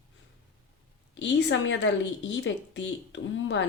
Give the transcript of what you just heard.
ಈ ಸಮಯದಲ್ಲಿ ಈ ವ್ಯಕ್ತಿ ತುಂಬಾ.